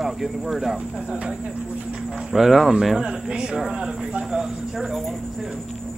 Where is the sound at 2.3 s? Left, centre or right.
Centre.